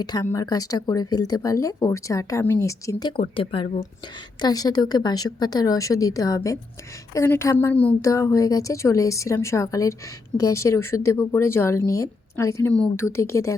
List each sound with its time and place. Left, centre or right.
0.0 s speech: centre